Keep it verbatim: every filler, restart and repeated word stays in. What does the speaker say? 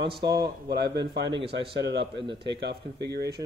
Stall, what I've been finding is I set it up in the takeoff configuration.